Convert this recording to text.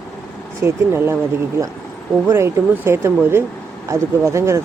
சேர்த்து நல்லா வதக்கிக்கலாம். ஒவ்வொரு ஐட்டமும் சேர்த்தும் போது அதுக்கு வதங்குறது.